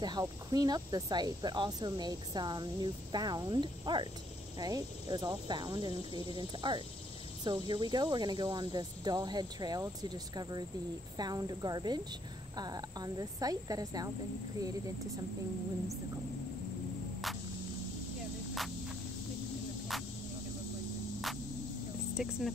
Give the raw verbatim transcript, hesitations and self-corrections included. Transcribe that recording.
To help clean up the site, but also make some new found art, right? It was all found and created into art. So here we go. We're gonna go on this Dollhead Trail to discover the found garbage uh, on this site that has now been created into something whimsical. Yeah, they put sticks in the paint to make it look like this. Sticks in the